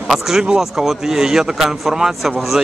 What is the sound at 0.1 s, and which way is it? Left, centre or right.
Speech, centre.